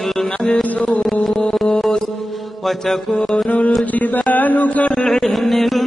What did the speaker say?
المبثوث وتكون الجبال كالعهن.